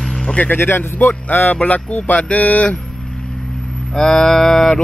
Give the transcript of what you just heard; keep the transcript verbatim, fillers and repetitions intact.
Okey, kejadian tersebut uh, berlaku pada uh,